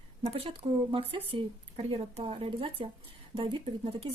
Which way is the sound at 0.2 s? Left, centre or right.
Right.